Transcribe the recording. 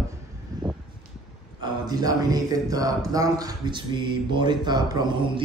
delaminated plank which we bought it from Home.